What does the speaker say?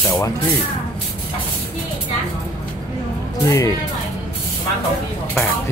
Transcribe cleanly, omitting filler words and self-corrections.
แต่ว่าที่ แปลก